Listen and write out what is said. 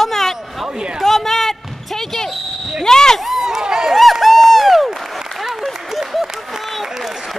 Matt. Oh, yeah. Go, Matt. Take it. Yes! Woohoo! That was beautiful.